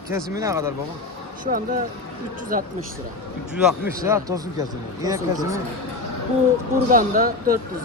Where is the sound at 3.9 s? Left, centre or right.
Centre.